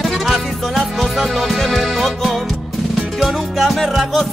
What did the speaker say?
Así son las cosas, lo que me tocó. Yo nunca me rajo.